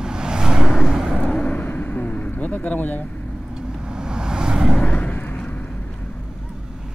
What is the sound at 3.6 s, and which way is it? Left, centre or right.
Vehicle, centre.